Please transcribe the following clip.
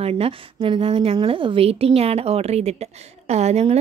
ആണ്. അങ്ങനെ ഞങ്ങൾ വെയിറ്റിംഗ് ആണ് ഓർഡർ ചെയ്തിട്ട്. ഞങ്ങൾ.